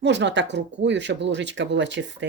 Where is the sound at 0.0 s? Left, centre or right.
Right.